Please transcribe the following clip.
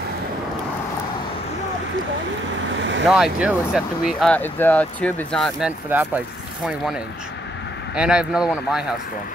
You don't have a tube on you? No, I do, except the tube is not meant for that bike. It's 21 inch. And I have another one at my house for him.